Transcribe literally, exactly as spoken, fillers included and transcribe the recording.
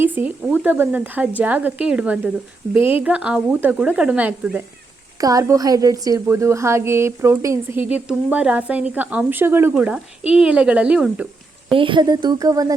ಬೇಯಿಸಿ ಊತ ಬಂದಂತಹ ಜಾಗಕ್ಕೆ ಇಡುವಂಥದ್ದು. ಬೇಗ ಆ ಊತ ಕೂಡ ಕಡಿಮೆ ಆಗ್ತದೆ. ಕಾರ್ಬೋಹೈಡ್ರೇಟ್ಸ್ ಇರ್ಬೋದು, ಹಾಗೆ ಪ್ರೋಟೀನ್ಸ್, ಹೀಗೆ ತುಂಬ ರಾಸಾಯನಿಕ ಅಂಶಗಳು ಕೂಡ ಈ ಎಲೆಗಳಲ್ಲಿ ಉಂಟು. ದೇಹದ ತೂಕವನ್ನು.